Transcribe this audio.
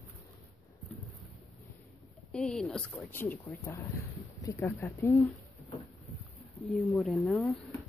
E nosso cortinho de cortar, picar capim. E o morenão.